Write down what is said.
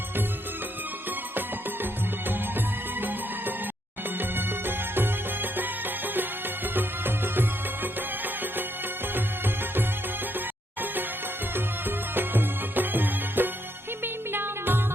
(no speech)